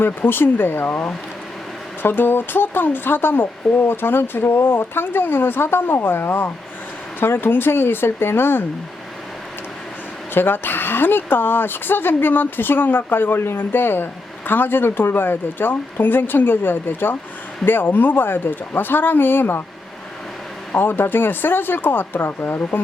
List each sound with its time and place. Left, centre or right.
0.0 s speech: left
10.3 s speech: left
20.7 s speech: left